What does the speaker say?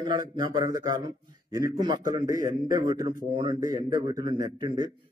ഞാൻ പറയുന്നത്. കാരണം എനിക്കും മക്കളുണ്ട്, എന്റെ വീട്ടിലും ഫോണുണ്ട്, എന്റെ വീട്ടിലും നെറ്റുണ്ട്.